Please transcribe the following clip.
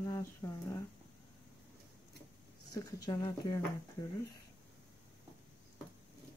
Ondan sonra sıkıcana düğüm yapıyoruz.